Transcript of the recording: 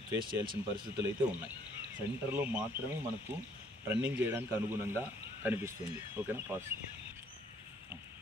Face చేయాల్సిన పరిస్థితులు అయితే ఉన్నాయి. సెంటర్లో మాత్రమే మనకు రన్నింగ్ చేయడానికి అనుగుణంగా కనిపిస్తుంది. ఓకేనా? పాస్.